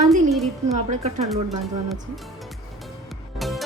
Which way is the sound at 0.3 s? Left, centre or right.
Centre.